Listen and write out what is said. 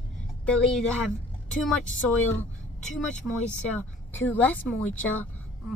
They'll either have too much soil, too much moisture, too less moisture.